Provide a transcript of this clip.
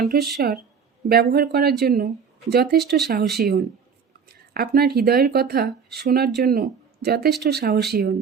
কণ্ঠস্বর ব্যবহার করার জন্য যথেষ্ট সাহসী হন। আপনার হৃদয়ের কথা শোনার জন্য যথেষ্ট সাহসী হন।